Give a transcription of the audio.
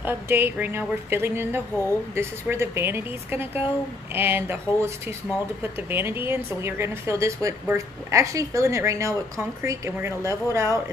Update, right now we're filling in the hole. This is where the vanity is gonna go, and the hole is too small to put the vanity in, so we are gonna fill this with, we're actually filling it right now with concrete, and we're gonna level it out.